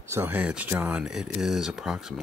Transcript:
So hey, it's John. It is approximately